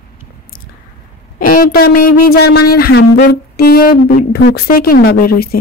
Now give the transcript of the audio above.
এটা মেবি জার্মানির হামবুর্গ দিয়ে ঢুকছে কিংবা বের হইছে।